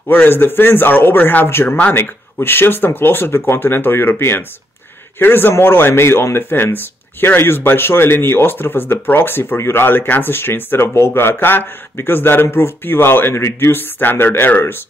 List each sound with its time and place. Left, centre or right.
0.1 s speech: left